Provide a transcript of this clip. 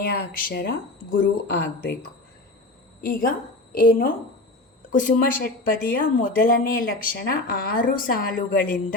ಅಕ್ಷರ ಗುರು ಆಗಬೇಕು. ಈಗ ಏನು, ಕುಸುಮ ಷಟ್ಪದಿಯ ಮೊದಲನೇ ಲಕ್ಷಣ 6 ಸಾಲುಗಳಿಂದ.